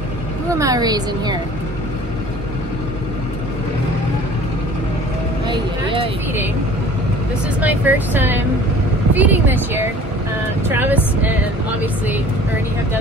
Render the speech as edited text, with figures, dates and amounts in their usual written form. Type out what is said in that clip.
Who am I raising here? Ay, ay, ay. Feeding. This is my first time feeding this year. Travis and obviously Ernie have done